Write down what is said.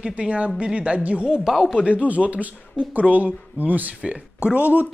Que tem a habilidade de roubar o poder dos outros, o Chrollo Lucifer. Chrollo